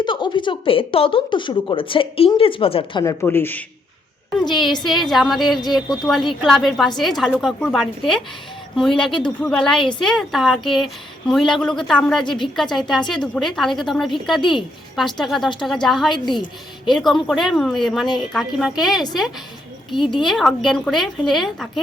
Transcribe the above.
অভিযোগ পেয়ে তদন্ত শুরু করেছে ইংরেজবাজার থানার পুলিশ। যে এসে যে আমাদের যে কোতোয়ালি ক্লাবের পাশে ঝালু কাকুর বাড়িতে মহিলাকে দুপুরবেলায় এসে তাকে, মহিলাগুলোকে তো আমরা যে ভিক্ষা চাইতে আসে দুপুরে, তাদেরকে তো আমরা ভিক্ষা দিই, 5 টাকা 10 টাকা যা হয় দিই। এরকম করে মানে কাকিমাকে এসে কি দিয়ে অজ্ঞান করে ফেলে তাকে।